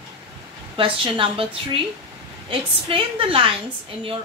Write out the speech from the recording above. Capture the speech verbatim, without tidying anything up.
Question number three. Explain the lines in your